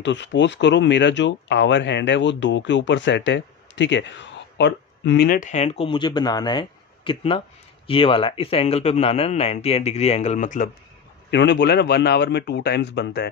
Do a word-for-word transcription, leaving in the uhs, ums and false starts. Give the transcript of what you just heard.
तो सपोज करो मेरा जो our hand है वो दो के ऊपर सेट है, ठीक है, और मिनट हैंड को मुझे बनाना है कितना, ये वाला इस एंगल पे बनाना है ninety degree angle, मतलब इन्होंने बोला ना वन आवर में टू टाइम्स बनता है।